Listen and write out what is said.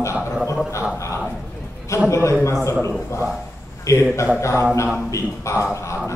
พระพุทธคาถา ท่านก็เลยมาสรุปว่าเอตกานัมปิปาฐา